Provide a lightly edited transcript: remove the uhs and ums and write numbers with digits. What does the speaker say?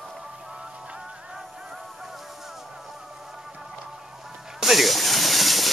といてくれ。